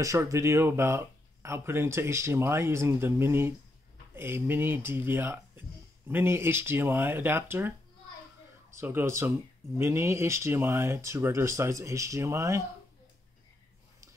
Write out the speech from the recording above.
A short video about outputting to HDMI using the mini HDMI adapter. So it goes from mini HDMI to regular size HDMI.